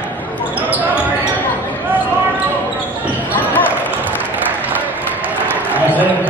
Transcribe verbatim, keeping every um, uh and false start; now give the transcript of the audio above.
Isaiah.